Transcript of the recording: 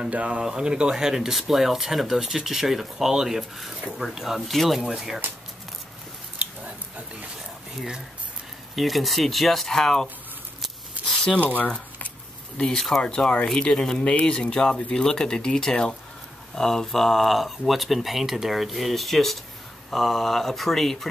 And I'm going to go ahead and display all 10 of those just to show you the quality of what we're dealing with here. Go ahead and put these out here. You can see just how similar these cards are. He did an amazing job. If you look at the detail of what's been painted there, it is just a pretty